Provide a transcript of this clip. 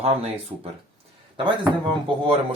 В неї супер. Давайте з ним вам поговоримо.